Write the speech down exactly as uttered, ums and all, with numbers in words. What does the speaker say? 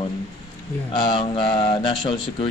Yeah. Ang ah, National Security.